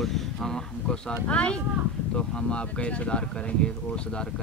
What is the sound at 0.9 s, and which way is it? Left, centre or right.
Speech, left.